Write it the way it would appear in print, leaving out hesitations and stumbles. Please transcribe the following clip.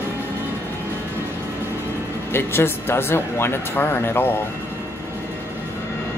It just doesn't want to turn at all.